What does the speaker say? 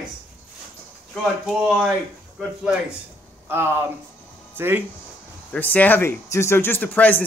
Good boy. Good place. See? They're savvy. Just the presence.